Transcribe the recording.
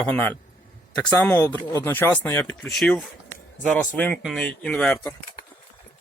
Діагональ. Так само одночасно я підключив зараз вимкнений інвертор.